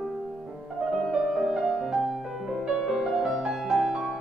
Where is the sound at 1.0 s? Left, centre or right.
Centre.